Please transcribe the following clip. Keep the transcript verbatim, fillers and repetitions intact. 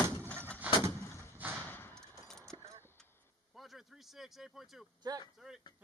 Quadrant three six, eight point two. Check. Sorry.